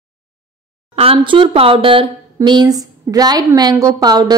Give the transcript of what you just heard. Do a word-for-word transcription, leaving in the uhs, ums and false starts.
Amchur powder means dried mango powder.